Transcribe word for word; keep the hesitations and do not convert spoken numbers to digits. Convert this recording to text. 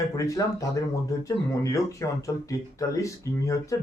করেছিলাম, তাদের মধ্যে হচ্ছে নিরক্ষীয় অঞ্চল তেতাল্লিশ কিমি হচ্ছে।